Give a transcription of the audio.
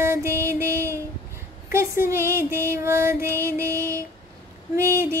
दे दे, कसमें दे वादे दे, मेरी।